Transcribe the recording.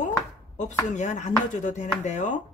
없으면 안 넣어줘도 되는데요.